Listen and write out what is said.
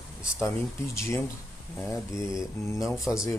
Está me impedindo, né, de não fazer.